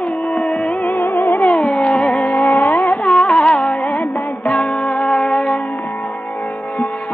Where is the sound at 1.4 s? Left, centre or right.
Centre.